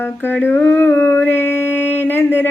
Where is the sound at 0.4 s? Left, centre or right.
Left.